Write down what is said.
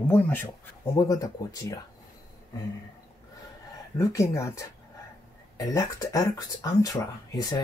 覚えましょう。覚え方こちら。うん。Looking at elect elect antra, he said.